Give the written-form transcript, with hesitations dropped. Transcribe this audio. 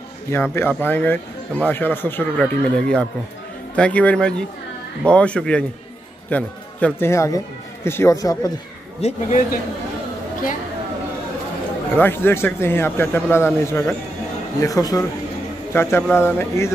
यहाँ पे आप आएंगे तो माशाअल्लाह खूबसूरत वैरायटी मिलेगी आपको। Thank you very much जी, बहुत शुक्रिया जी। चलें चलते हैं आगे किसी और शॉप पर जी। क्या रश देख सकते हैं आप चाचा प्लाजा में इस वक्त। ये खूबसूरत चाचा प्लाजा में ईद।